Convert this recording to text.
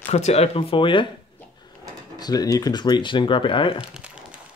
Cut it open for you? Yeah. So that you can just reach in and grab it out.